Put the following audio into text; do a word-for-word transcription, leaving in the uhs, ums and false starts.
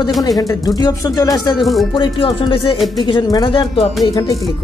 দেখুন এখানটায় দুটি অপশন চলে আসছে। দেখুন উপরে একটি অপশন রয়েছে অ্যাপ্লিকেশন ম্যানেজার, তো আপনি এখানটায় ক্লিক।